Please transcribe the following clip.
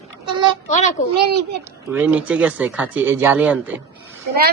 তাহলে ওই নিচে গেছে খাঁচি এই জালি আনতে।